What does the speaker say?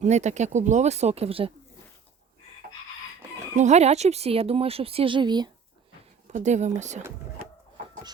В неї таке кубло високе вже. Ну, гарячі всі, я думаю, що всі живі. Подивимося.